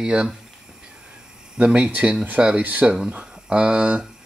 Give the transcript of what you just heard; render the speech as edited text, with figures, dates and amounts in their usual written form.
The meeting fairly soon.